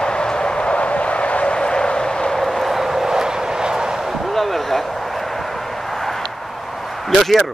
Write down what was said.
Eso es la verdad. Yo cierro.